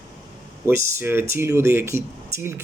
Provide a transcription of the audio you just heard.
Ось ті люди, які тільки.